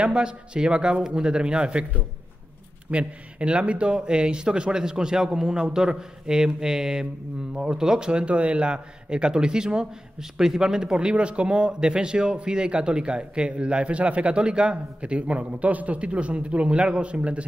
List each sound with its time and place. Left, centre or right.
0.0 s a man's voice: right
2.9 s a man's voice: right